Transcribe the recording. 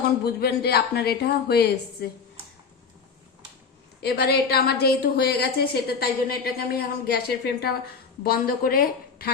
তখন বুঝবেন যে আপনার এটা হয়ে এসছে। এবারে এটা আমার যেহেতু হয়ে গেছে সেটা, তাই জন্য এটাকে আমি এখন গ্যাসের ফ্লেমটা বন্ধ করে।